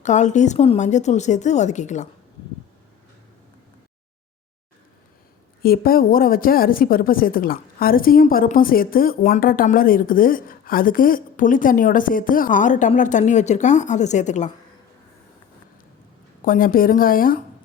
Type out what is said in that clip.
1/4 teaspoon மஞ்சத்தூள் சேர்த்து வதக்கிக்கலாம். இப்போ ஊற வச்ச அரிசி பருப்பை சேர்த்துக்கலாம். அரிசியும் பருப்பும் சேர்த்து 1.5 டம்ளர் இருக்குது. அதுக்கு புளி தண்ணியோடு சேர்த்து 6 டம்ளர் தண்ணி வச்சுருக்கேன், அதை சேர்த்துக்கலாம். கொஞ்சம் பெருங்காயம்,